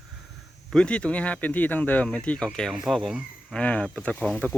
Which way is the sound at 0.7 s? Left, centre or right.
Centre.